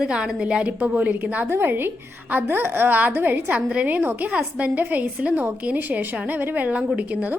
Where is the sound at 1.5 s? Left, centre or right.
Right.